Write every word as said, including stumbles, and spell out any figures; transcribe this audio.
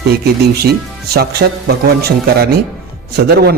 एके दिवशी साक्षात भगवान शंकराने सदर.